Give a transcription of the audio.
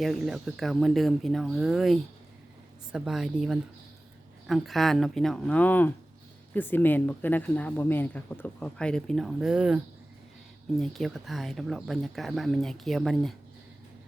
ยวอีกแล้วคือเก่าเหมือนเดิมพี่น้องเอ้ย สบายดีวัน อังคารเนาะพี่น้องเนาะ คือซีเมนบ่คือในคณะบ่แมนค่ะขอโทษขออภัยเด้อพี่น้องเด้อ แม่ใหญ่เกียวก็ถ่ายรอบๆบรรยากาศบ้านแม่ใหญ่เกียวบ้านเนี่ย